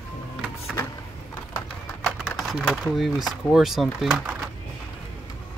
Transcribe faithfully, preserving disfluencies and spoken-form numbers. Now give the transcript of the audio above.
Let's see. See, hopefully we score something.